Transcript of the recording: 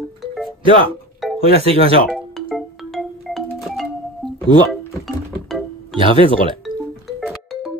では、掘り出していきましょう。うわ。やべえぞ、これ。